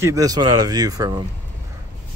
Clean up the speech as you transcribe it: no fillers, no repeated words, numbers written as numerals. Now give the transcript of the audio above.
Keep this one out of view from him.